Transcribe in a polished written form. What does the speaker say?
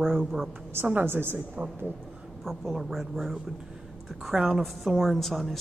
Robe, or sometimes they say purple or red robe, and the crown of thorns on his